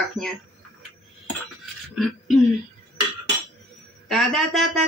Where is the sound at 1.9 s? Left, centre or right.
Centre.